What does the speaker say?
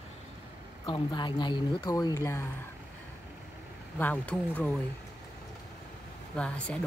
Còn vài ngày nữa thôi là vào thu rồi và sẽ.